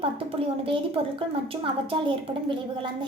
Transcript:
10.1 வேதிப்பொருட்கள் மற்றும் அவற்றால் ஏற்படும் விளைவுகள். அந்த.